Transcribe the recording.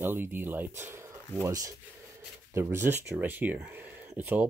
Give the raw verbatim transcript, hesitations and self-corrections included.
L E D lights was the resistor right here. It's all